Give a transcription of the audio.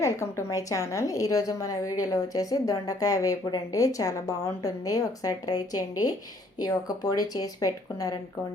Welcome to my channel. ఈరోజు మన వీడియోలో వచ్చేసి దొండకాయ వేపుడు అండి. చాలా బాగుంటుంది, ఒకసారి ట్రై చేయండి. ఈ ఒక పొడి చేసి పెట్టుకున్నారనుకోండి.